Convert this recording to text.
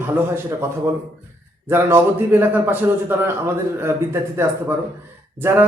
ভালো হয় সেটা কথা বলো। যারা নবদ্বীপ এলাকার পাশে রয়েছে তারা আমাদের বিদ্যার্থীতে আসতে পারো। যারা